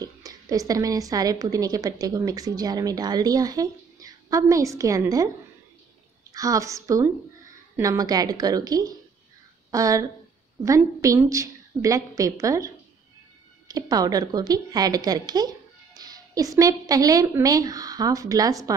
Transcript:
तो इस तरह मैंने सारे पुदीने के पत्ते को मिक्सी जार में डाल दिया है। अब मैं इसके अंदर हाफ स्पून नमक ऐड करूँगी और 1 pinch black pepper के पाउडर को भी ऐड करके इसमें पहले मैं हाफ ग्लास।